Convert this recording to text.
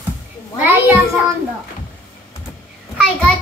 ダイヤモンド。はい、ガ。